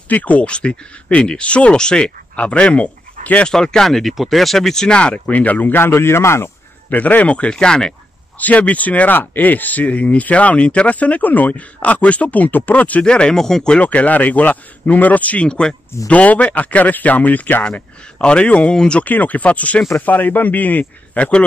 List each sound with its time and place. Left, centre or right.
0.1 s speech: left
3.4 s speech: centre
5.3 s speech: left
6.9 s speech: left; by 7.9 s centre
8.4 s speech: left
13.0 s speech: centre
13.7 s speech: left
17.6 s speech: left
19.0 s speech: left